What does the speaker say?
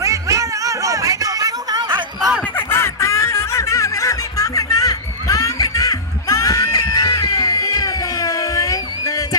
วิ่งวิ่งไปดูไปเอามองไปข้างหน้าตามองข้างหน้าเวลาวิ่งมองข้างหน้ามองข้างหน้ามองข้างหน้า เรียบร้อย